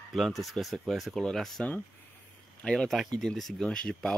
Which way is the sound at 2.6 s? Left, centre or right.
Centre.